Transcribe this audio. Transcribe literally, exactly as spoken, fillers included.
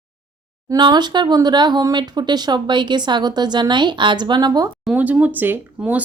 নমস্কার বন্ধুরা, হোমমেড ফুডে সবাইকে স্বাগত জানাই। আজ বানাবো মুচমুচে।